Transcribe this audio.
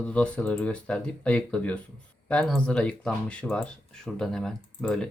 Dosyaları göster deyip ayıkla diyorsunuz. Ben hazır ayıklanmışı var. Şuradan hemen böyle.